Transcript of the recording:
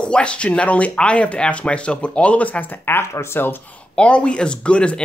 Question not only I have to ask myself, but all of us has to ask ourselves, are we as good as